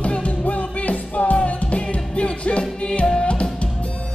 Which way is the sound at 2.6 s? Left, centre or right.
Left.